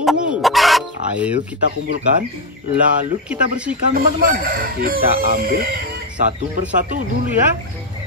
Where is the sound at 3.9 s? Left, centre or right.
Right.